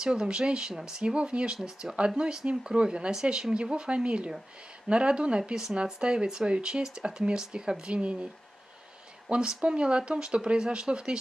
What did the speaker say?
Веселым женщинам с его внешностью, одной с ним крови, носящим его фамилию, на роду написано отстаивать свою честь от мерзких обвинений. Он вспомнил о том, что произошло в